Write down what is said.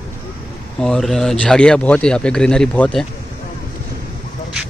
और झाड़ियाँ बहुत है यहाँ पे, ग्रीनरी बहुत है।